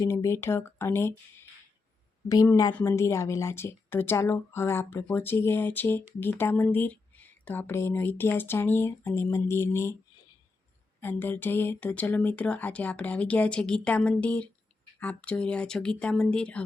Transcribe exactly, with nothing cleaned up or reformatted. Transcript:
બેઠક અને ભીમનાથ મંદિર આવેલા છે. તો ચાલો હવે આપણે પહોંચી ગયા છે ગીતા મંદિર. તો આપણે એનો ઇતિહાસ જાણીએ અને મંદિરને અંદર જઈએ. તો ચલો મિત્રો, આજે આપણે આવી ગયા છે ગીતા મંદિર. આપ જોઈ રહ્યા છો ગીતા મંદિર.